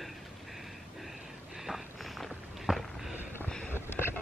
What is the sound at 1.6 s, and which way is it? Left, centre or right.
Walk, centre.